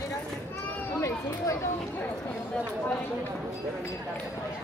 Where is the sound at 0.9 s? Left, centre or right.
Left.